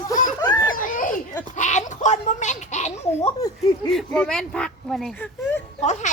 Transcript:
แขนคนบ่แม่นแขนหมู บ่แม่นผักมานี่ ขอถ่าย